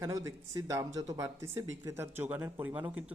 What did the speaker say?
এখানেও দেখছি দাম যত বাড়তিছে বিক্রেতার যোগানের পরিমাণও কিন্তু